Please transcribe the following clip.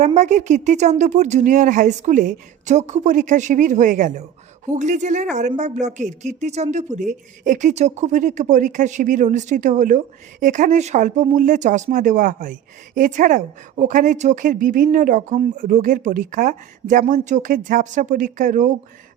আরামবাগের Kirtichandrapur junior high স্কুলে চক্ষু পরীক্ষা শিবির হয়ে গেল। হুগলি জেলার আরামবাগ ব্লকের কীর্তিচন্দ্রপুরে একটি চক্ষু পরীক্ষা শিবির অনুষ্ঠিত হলো। এখানে স্বল্প মূল্যে চশমা দেওয়া হয়। এছাড়াও ওখানে চোখের বিভিন্ন রকম রোগের পরীক্ষা, যেমন চোখের ঝাপসা পরীক্ষা রোগ।